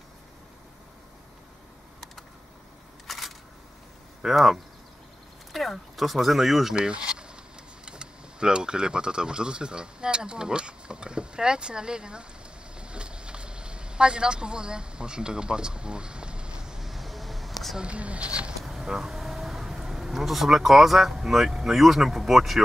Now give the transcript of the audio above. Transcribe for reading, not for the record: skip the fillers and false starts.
Ja. Gremo. To smo zdaj na južni. Glej, kako je lepa ta, boš to slikala? Ne, ne bom. Ne boš? Okej. Preveč si na levi, no. Pazi, da boš povozil, ja. Mogoče tega backa povozil. Kako so agilne. Ja. No, to so bile koze na južnem pobočju.